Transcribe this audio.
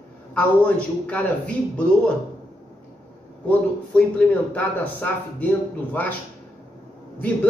Aonde o cara vibrou quando foi implementada a SAF dentro do Vasco, vibrando.